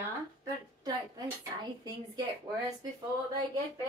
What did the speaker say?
But don't they say things get worse before they get better?